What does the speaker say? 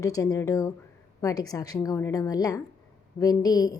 చంద్రుడు వాటికి సాక్ష్యంగా ఉండడం వల్ల వెండి.